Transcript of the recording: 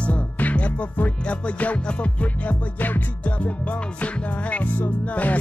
F a freak, F a yo, F a freak, F a yo, T-Dub and Bones in the house, so now.